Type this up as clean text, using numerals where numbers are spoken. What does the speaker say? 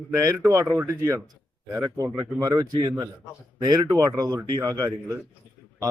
നേരിട്ട് water authority ചെയ്യണം, വേറെ കോൺട്രാക്ടർമാരെ വെച്ച് ചെയ്യുന്നല്ല. നേരിട്ട് വാട്ടർ അതോറിറ്റി ആ കാര്യങ്ങൾ.